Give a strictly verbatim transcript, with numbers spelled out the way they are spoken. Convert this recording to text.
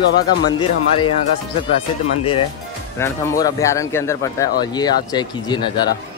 बाबा का मंदिर हमारे यहाँ का सबसे प्रसिद्ध मंदिर है, रणथंभौर अभ्यारण्य के अंदर पड़ता है। और ये आप चेक कीजिए नज़ारा।